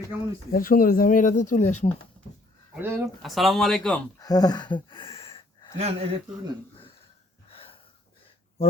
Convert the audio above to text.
এটা সুন্দর হয়েছে, আমি এটাতে চলে আসবো। আসসালামু আলাইকুম। নেন, এটা একটু নেন।